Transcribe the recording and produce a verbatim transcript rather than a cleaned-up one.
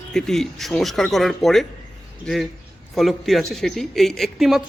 এটি সংস্কার করার পরে যে ফলকটি আছে সেটি এই একটিমাত্র।